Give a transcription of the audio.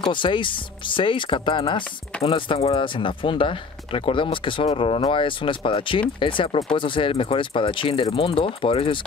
6 katanas. Unas están guardadas en la funda. Recordemos que Zoro Roronoa es un espadachín. Él se ha propuesto ser el mejor espadachín del mundo. Por eso es